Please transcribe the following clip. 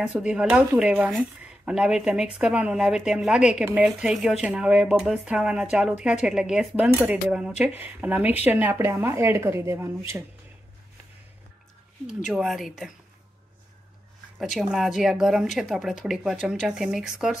ત્યાં સુધી હલાવતું રહેવાનું અને આવી રીતે મિક્સ કરવાનું. અને આવી રીતે એમ લાગે કે મેલ્ટ થઈ ગયો છે અને હવે બબલ્સ થવાના ચાલુ થયા છે, એટલે ગેસ બંધ કરી દેવાનો છે અને આ મિક્સચરને આપણે આમાં એડ કરી દેવાનું છે. જો આ રીતે. પછી હમણાં હજી આ ગરમ છે તો આપણે થોડીક વાર ચમચાથી મિક્સ કરશું.